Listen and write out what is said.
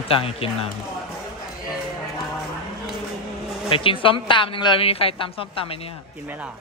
จังอยากกินน้ำ แต่กินส้มตำยังเลยไม่มีใครตำส้มตำไหมเนี่ย กินไหมล่ะ?